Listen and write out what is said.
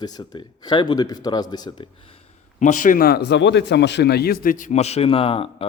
10. Хай буде 1,5 з 10. Машина заводиться, машина їздить, машина.